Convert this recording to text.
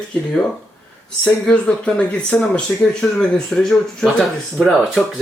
Etkiliyor. Sen göz doktoruna gitsen ama şekeri çözmediğin sürece o çözemeyeceksin. Bravo, çok güzel.